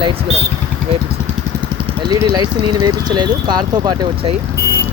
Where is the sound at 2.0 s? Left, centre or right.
Centre.